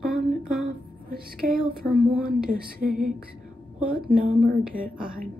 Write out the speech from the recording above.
On a scale from 1 to 6, what number did I